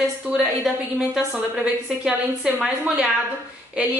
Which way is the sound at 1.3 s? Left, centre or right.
Centre.